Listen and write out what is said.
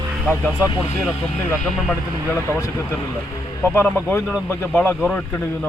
ನಾವು ಕೆಲಸ ಕೊಡಿಸಿ ನಾವು ಕಂಪ್ನಿಗೆ ರೆಕಮೆಂಡ್ ಮಾಡಿದ್ದು ನಿಮ್ಗೆ ಹೇಳೋಕ್ಕೆ ಅವಶ್ಯಕತೆ ಇರಲಿಲ್ಲ. ಪಾಪ ನಮ್ಮ ಗೋವಿಂದಣ್ಣನ ಬಗ್ಗೆ ಭಾಳ ಗೌರವ ಇಟ್ಕೊಂಡಿದ್ದೀವಿ ನಾವು.